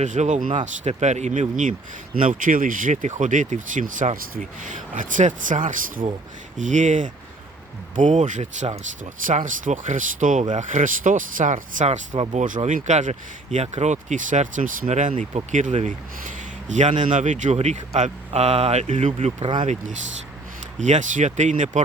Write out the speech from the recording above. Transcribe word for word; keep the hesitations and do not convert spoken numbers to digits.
Жило в нас тепер, і ми в нім навчились жити, ходити в цім царстві. А це царство є Боже царство, царство Христове, а Христос цар царства Божого. Він каже: я кроткий серцем, смиренний, покірливий. Я ненавиджу гріх, а, а люблю праведність. Я святий.